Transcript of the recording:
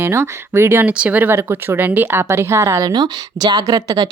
నేను వీడియోని చివరి వరకు చూడండి. ఆ పరిహారాలను జాగ్రత్తగా.